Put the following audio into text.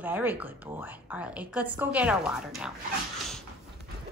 Very good boy. All right, let's go get our water now.